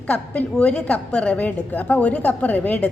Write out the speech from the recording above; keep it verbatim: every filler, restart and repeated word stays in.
കപ്പിൽ ഒരു കപ്പ് റവ എടുക്കുക. അപ്പോൾ ഒരു കപ്പ് റവ എടുത്ത്.